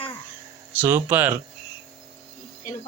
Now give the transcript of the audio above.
Super.